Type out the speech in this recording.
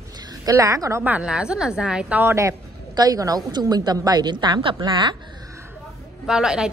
Cái lá của nó bản lá rất là dài, to đẹp. Cây của nó cũng trung bình tầm 7 đến 8 cặp lá. Và loại này.